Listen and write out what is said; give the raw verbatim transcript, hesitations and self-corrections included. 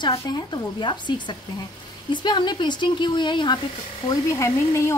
चाहते हैं तो वो भी आप सीख सकते हैं। इस पर हमने पेस्टिंग की हुई है, यहाँ पे कोई भी हेमिंग नहीं।